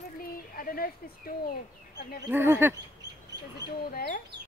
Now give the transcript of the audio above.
Probably, I don't know if this door, I've never tried. There's a door there.